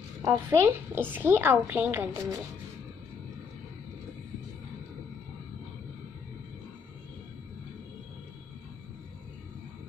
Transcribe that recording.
और फिर इसकी आउटलाइन कर दूंगी।